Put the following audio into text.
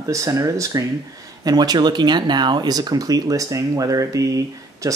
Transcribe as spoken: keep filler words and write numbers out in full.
The center of the screen. And what you're looking at now is a complete listing, whether it be just